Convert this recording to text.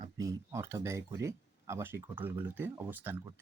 আপনি অর্থ ব্যয় করে আবাসিক হোটেলগুলোতে অবস্থান করতে।